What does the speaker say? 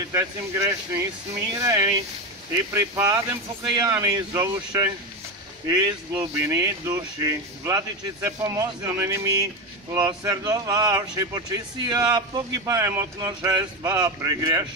Тецем грешнии смирени и припадем покаянии, зовуще из глубины души: Владычице, помози нам, и милосердовавши, почисти я, погибаем от множества прегрешений.